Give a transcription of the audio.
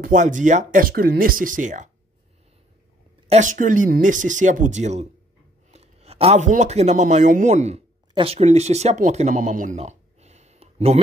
Pwal di a, èske l nesesè? Èske li nesesè pou di l? Avan w antre nan manman yon moun, èske l nesesè pou w antre nan manman moun nan? Nou.